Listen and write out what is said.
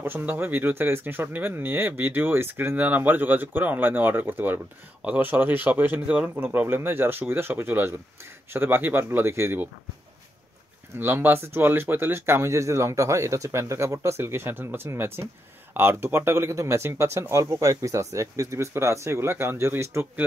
পছন্দ হবে ভিডিও থেকে স্ক্রিনশট নেবেন, নিয়ে ভিডিও স্ক্রিন দেওয়া নাম্বারে যোগাযোগ করে অনলাইনে অর্ডার করতে পারবেন, অথবা সরাসরি শপে এসে নিতে পারবেন, কোনো প্রবলেম নেই। যারা সুবিধা শপে চলে আসবেন। সাথে বাকি পার্টগুলো দেখিয়ে দিব। লম্বা আছে 44-45, কামিজের যে লংটা হয়, এটা হচ্ছে প্যান্টের কাপড়টা, সিল্কি শ্যান্টেন পাচ্ছেন ম্যাচিং। আর দুপাট্টাগুলো কিন্তু ম্যাচিং পাচ্ছেন, অল্প কয়েক পিস আছে, এক পিস দুই পিস করে আছে এগুলা, কারণ যেহেতু স্টক।